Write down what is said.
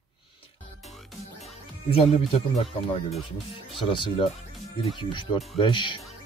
Üzerinde bir takım rakamlar görüyorsunuz. Sırasıyla 1, 2, 3, 4, 5.